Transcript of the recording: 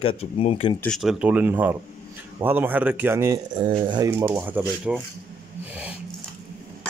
ممكن تشتغل طول النهار. وهذا محرك يعني هاي المروحة تبعته.